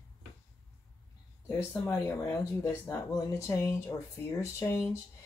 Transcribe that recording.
There's somebody around you that's not willing to change or fears change.